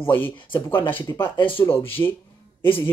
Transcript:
Vous voyez, c'est pourquoi n'achetez pas un seul objet. Et